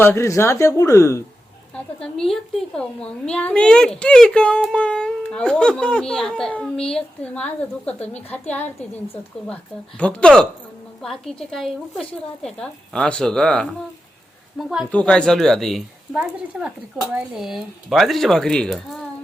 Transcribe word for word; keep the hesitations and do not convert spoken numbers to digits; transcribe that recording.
भाकरी जात्या कुठं? आता का मी एकटी खाऊ मग मी मी एकटी का मग? अहो, मग मी आता मी एकटी, माझं दुखत, मी खाते अर्धी दिन चतकुर भाकर. फक्त? आणि मग बाकीचे काही उपाशी राहते का? असं का? मग मग बाकी तू काय चालू आहे आता? बाजरीच्या भाकरी करू राहिले. बाजरीची भाकरी आहे का? हा.